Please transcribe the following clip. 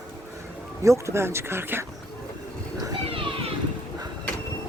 Yoktu ben çıkarken.